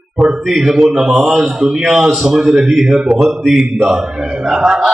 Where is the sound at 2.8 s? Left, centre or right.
Centre.